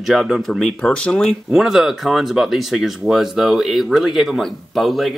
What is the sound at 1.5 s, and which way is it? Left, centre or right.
Speech, centre.